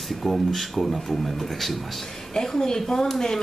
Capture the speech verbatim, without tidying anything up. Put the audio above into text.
Μουσικό να πούμε μεταξύ μας. Έχουμε λοιπόν.